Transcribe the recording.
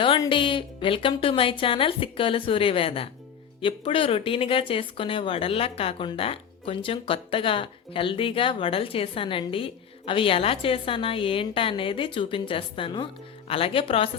Hello అండి, welcome to my channel Sikkolu Suryaveda. ఎప్పుడు రొటీన్గా చేసుకునే వడల్లా కాకుండా కొంచెం కొత్తగా హెల్దీగా వడలు చేశానండి. అవి ఎలా చేశానా ఏంటా అనేది చూపించేస్తాను. అలాగే ప్రాసెస్.